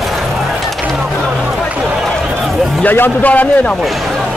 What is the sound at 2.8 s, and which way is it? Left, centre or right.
Speech, left.